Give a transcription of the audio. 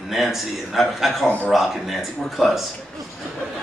Nancy, and I call them Barack and Nancy. We're close.